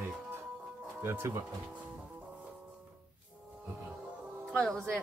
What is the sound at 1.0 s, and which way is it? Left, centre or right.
Speech, right.